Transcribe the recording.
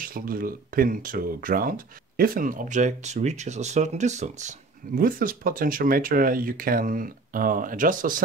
Little pin to ground if an object reaches a certain distance. With this potentiometer you can adjust the